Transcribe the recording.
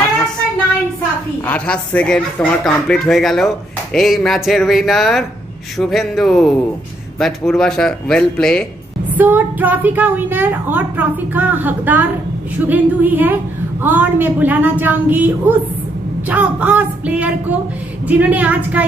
ना इंसाफी। 28 সেকেন্ড তোমার কমপ্লিট হয়ে গেল। এই ম্যাচের winner Shubhendu, but Purbasha well play. So trophy का विनर और ट्रॉफी का हकदार शुभेंदु ही है। और मैं बुलाना चाहूंगी उस जाबाज प्लेयर को जिन्होंने आज का।